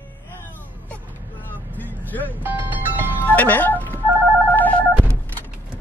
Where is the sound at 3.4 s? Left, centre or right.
Left.